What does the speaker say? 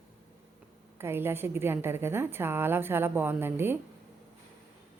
కైలాసగిరి అంటారు కదా, చాలా చాలా బాగుందండి.